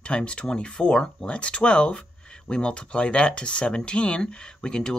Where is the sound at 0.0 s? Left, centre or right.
Centre.